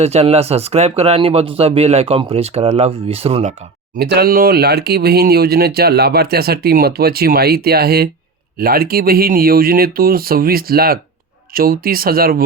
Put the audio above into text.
चॅनलला सबस्क्राईब करा आणि बाजूचा bell icon press करायला विसरू नका. मित्रांनो, लाडकी बहीण योजनेच्या लाभार्थ्यासाठी महत्त्वाची माहिती आहे. लाडकी बहीण योजनेतून 26,34,000.